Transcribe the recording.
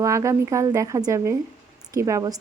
আগামীকাল দেখা যাবে কি ব্যবস্থা।